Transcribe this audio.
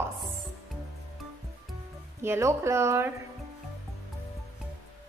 Yellow color.